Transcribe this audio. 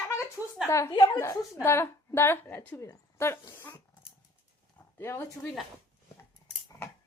আমাকে ছুস না, তুই আমাকে ছুস না। দাঁড়া দাঁড়া, ছুবি না, দাঁড়া, তুই আমাকে ছুবি না।